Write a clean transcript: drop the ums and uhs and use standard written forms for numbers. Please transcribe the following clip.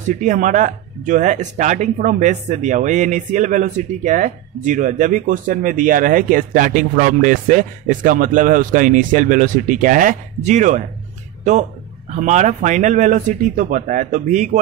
Velocity हमारा जो है starting from rest से दिया हुआ है, इनिशियल वेलोसिटी क्या है, जीरो है। जब भी क्वेश्चन में दिया रहे कि starting from rest से, इसका मतलब है उसका इनिशियल वेलोसिटी क्या है, जीरो है। तो हमारा फाइनल वेलोसिटी तो पता है, तो v